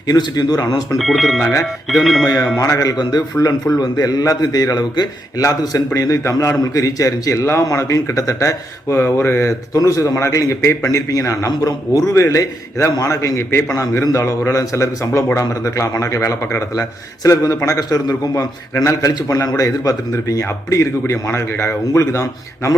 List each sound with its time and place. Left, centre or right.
0.1 s speech: left
0.9 s speech: centre
2.2 s a man's voice: left
5.4 s a man's voice: left
9.7 s a man's voice: left